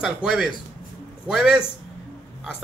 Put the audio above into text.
Hasta el jueves. Jueves. Hasta.